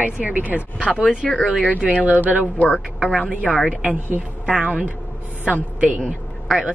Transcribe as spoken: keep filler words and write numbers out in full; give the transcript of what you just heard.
Here because Papa was here earlier doing a little bit of work around the yard and he found something. All right, let's